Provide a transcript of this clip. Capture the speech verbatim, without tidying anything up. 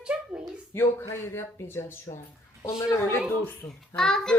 Yapacak mıyız? Yok, hayır, yapmayacağız şu an. Onlar öyle dursun. Ha,